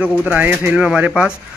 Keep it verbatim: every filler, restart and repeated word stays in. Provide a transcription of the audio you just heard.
जो कबूतर आए हैं सेल में हमारे पास।